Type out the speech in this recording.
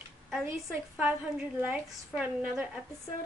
At least like 500 likes for another episode.